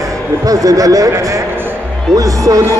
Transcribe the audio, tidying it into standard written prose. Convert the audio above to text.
The president-elect, who is sworn in.